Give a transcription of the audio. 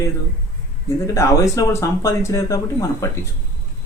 లేదు. ఎందుకంటే ఆ వయసులో వాళ్ళు సంపాదించలేరు కాబట్టి మనం పట్టించుకో.